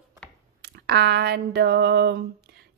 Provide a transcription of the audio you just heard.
And